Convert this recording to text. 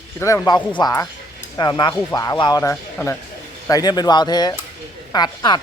ที่ตอนแรกมันวาล์วคู่ฝา มาคู่ฝาวาล์วนะนั่นนะแต่อันเนี้ยเป็นวาล์วแท้ อัด